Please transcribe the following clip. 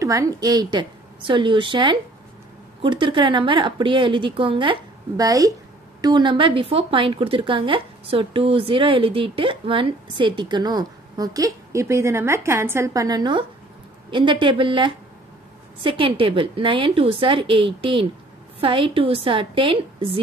18. Solution கொடுத்துருக்கிற number அப்படியே எழுதிக்கோங்க. By 2 number before point கொடுத்துருக்காங்க. ஸோ 2 0 எழுதிட்டு 1 சேர்த்திக்கணும். ஓகே, இப்போ இதை நம்ம கேன்சல் பண்ணணும். எந்த டேபிளில்? Second table. 9 2 are 18, 5 2 are 10.